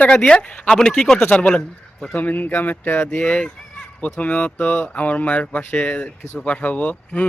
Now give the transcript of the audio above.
টাকা দিয়ে আপনি কি করতে চান বলেন? প্রথম ইনকামের টাকা দিয়ে প্রথমেও তো আমার মায়ের পাশে কিছু পাঠাবো।